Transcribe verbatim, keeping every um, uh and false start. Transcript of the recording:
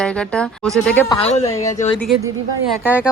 জায়গাটা বসে থেকে পাগল হয়ে গেছে। ওইদিকে দিদিভাই একা একা।